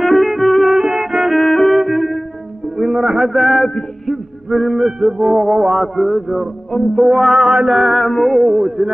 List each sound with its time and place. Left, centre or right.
0.0 s music: centre
0.7 s music: centre
1.3 s music: centre
1.8 s music: centre
2.8 s a sound: centre
4.0 s music: centre
4.7 s speech: centre
5.8 s a man's voice: centre
7.4 s speech: centre
7.7 s a man's voice: centre
8.4 s speech: centre